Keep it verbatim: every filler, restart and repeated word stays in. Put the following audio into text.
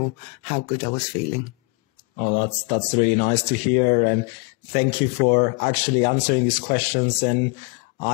How good I was feeling. Oh, that's, that's really nice to hear. And thank you for actually answering these questions. And